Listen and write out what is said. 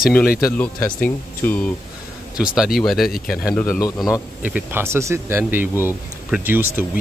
Simulated load testing to study whether it can handle the load or not. If it passes it, then they will produce the